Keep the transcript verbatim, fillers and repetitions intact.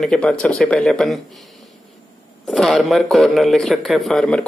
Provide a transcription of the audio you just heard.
के बाद सबसे पहले अपन फार्मर कॉर्नर लिख रखा है, फार्मर।